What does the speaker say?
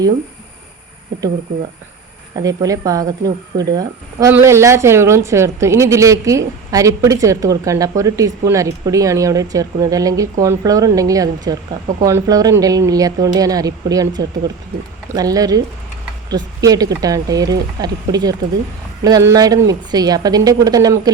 ഇട്ട് കൊടുക്കുക. അതേപോലെ പാകത്തിന് ഉപ്പിടുക. അപ്പോൾ നമ്മൾ എല്ലാ ചേരുവകളും ചേർത്ത് ഇനി ഇതിലേക്ക് അരിപ്പൊടി ചേർത്ത് കൊടുക്കണ്ട. അപ്പോൾ ഒരു ടീസ്പൂൺ അരിപ്പൊടിയാണ് അവിടെ ചേർക്കുന്നത്. അല്ലെങ്കിൽ കോൺഫ്ലവർ ഉണ്ടെങ്കിൽ അതും ചേർക്കാം. അപ്പോൾ കോൺഫ്ലവർ ഉണ്ടെങ്കിൽ ഇല്ലാത്തതുകൊണ്ട് ഞാൻ അരിപ്പൊടിയാണ് ചേർത്ത് കൊടുത്തത്. നല്ലൊരു ക്രിസ്പി ആയിട്ട് കിട്ടാൻ കേട്ടോ ഈ ഒരു അരിപ്പൊടി ചേർത്തത്. ഇത് നന്നായിട്ടൊന്ന് മിക്സ് ചെയ്യുക. അപ്പോൾ അതിന്റെ കൂടെ തന്നെ നമുക്ക്